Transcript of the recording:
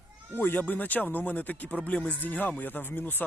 Ой, я би начав, но у мене такі проблеми з деньгами, я там в мінусах.